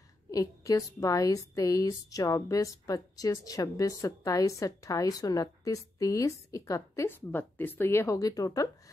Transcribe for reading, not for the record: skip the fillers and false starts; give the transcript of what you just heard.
21, 22, 23, 24, 25, 26, 27, 28, 29, 30, 31, 32। तो ये होगी टोटल।